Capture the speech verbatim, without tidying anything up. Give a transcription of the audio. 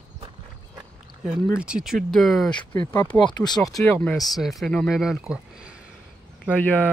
Il y a une multitude de... Je ne vais pas pouvoir tout sortir, mais c'est phénoménal, quoi. Là, il y a.